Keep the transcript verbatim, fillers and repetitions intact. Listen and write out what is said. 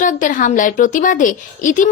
হামলার প্রতিবাদে ইতিমধ্যে।